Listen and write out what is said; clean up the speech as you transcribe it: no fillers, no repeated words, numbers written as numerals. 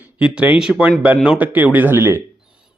ही 83.92% एवढी झालेली आहे.